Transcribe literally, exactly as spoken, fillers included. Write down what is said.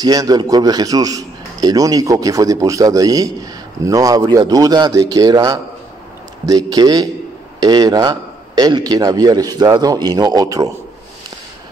Siendo el cuerpo de Jesús el único que fue depositado ahí, no habría duda de que era, de que era él quien había resucitado y no otro.